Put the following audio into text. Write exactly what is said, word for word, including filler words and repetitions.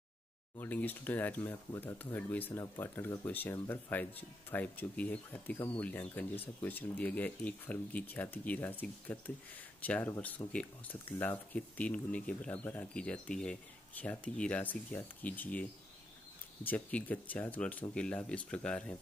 Morning student, आज मैं आपको बताता हूँ admission of partner का question number five five जो कि है ख्याति का मूल्यांकन। जैसा क्वेश्चन दिया गया है, एक फर्म की ख्याति की राशि गत चार वर्षों के औसत लाभ के तीन गुने के बराबर आंकी जाती है। ख्याति की राशि ज्ञात कीजिए, जबकि गत चार वर्षों के लाभ इस प्रकार हैं।